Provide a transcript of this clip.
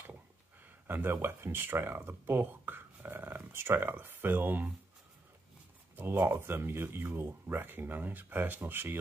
And their weapons straight out of the book, straight out of the film. A lot of them you will recognise. Personal shield.